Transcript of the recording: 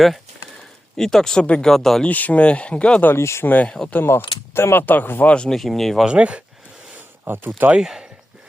I tak sobie gadaliśmy, gadaliśmy o tematach ważnych i mniej ważnych. A tutaj.